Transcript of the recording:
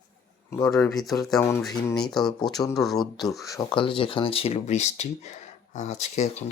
বর্ডারের ভিতরে তেমন ভিড় নেই, তবে প্রচণ্ড রোদ্দুর। সকালে যেখানে ছিল বৃষ্টি, আজকে এখন।